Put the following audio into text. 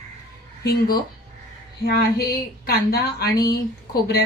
हिंग, ह्या आहे कांदा आणि खोबऱ्या.